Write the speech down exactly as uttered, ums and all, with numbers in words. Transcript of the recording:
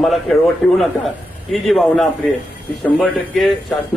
आम्हाला खेळवत ठेवू नका, ही जी भावना आपली आहे ती शंभर टक्के शासना.